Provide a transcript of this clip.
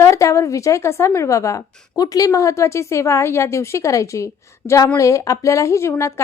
तर त्यावर विजय कसा मिळवावा? कुठली महत्त्वाची सेवा या दिवशी करायची, ज्यामुळे आपल्यालाही जीवनात